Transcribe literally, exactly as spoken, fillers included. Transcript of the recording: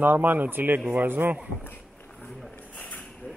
Нормальную телегу возьму.